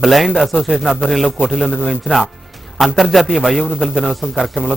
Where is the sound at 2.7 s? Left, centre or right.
Centre.